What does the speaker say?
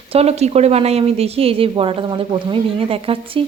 চলো কি করে বানাই আমি দেখি। এই যে বড়াটা তোমাদের প্রথমেই ভেঙে দেখাচ্ছি।